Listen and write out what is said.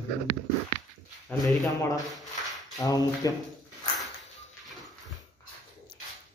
അത് മേടിക്കാൻ പോടാ, ആ മുഖ്യം.